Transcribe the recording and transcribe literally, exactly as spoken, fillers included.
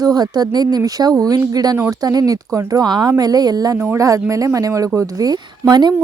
ಹತ್ತು ಹದಿನೈದು ನಿಮಿಷ ಹೂವಿನ ಗಿಡ ನೋಡ್ತಾನೆ ನಿಂತ್ಕೊಂಡ್ರು. ಆಮೇಲೆ ಎಲ್ಲ ನೋಡಾದ್ಮೇಲೆ ಮನೆ ಒಳಗೆ ಹೋದ್ವಿ. ಮನೆ.